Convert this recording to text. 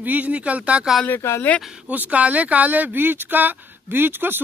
बीज निकलता काले काले, उस काले काले बीज को।